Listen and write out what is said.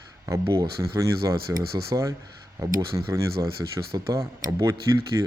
Або синхронізація RSSI, або синхронізація частота, або тільки.